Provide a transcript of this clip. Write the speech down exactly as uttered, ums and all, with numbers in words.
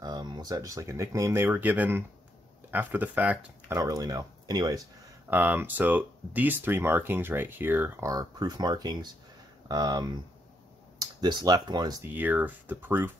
Um, was that just like a nickname they were given after the fact? I don't really know. Anyways, um, so these three markings right here are proof markings. Um, this left one is the year of the proof.